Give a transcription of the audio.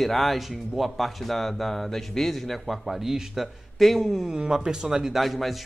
Interage em boa parte das vezes, né, com o aquarista, tem uma personalidade mais